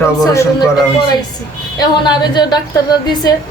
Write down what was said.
Operation করা হয়েছে। করাইছি। এখন আর এই যে ডাক্তাররা দিছে।